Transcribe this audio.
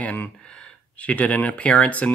And she did an appearance in